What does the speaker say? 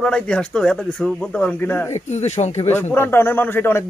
পুরানা ইতিহাস তো এত কিছু বলতে পারুম কিনা, একটু যদি সংক্ষেপে। পুরান টাউনের মানুষ এটা অনেক।